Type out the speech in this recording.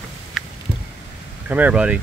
Come here, buddy.